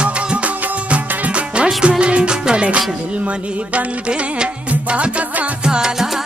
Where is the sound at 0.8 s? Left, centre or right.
Right.